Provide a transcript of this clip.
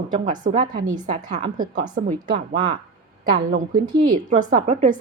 จังหวัดสุราษฎร์ธานีสาขาอำเภอเกาะสมุยกล่าวว่า การลงพื้นที่ตรวจสอบรถโดย